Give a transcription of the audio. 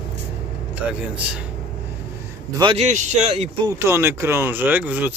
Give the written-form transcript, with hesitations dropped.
Tak więc 20,5 tony krążek wrzucę.